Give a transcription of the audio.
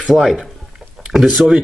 Flight. The Soviet